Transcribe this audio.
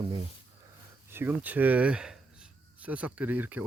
시금치 새싹들이 이렇게.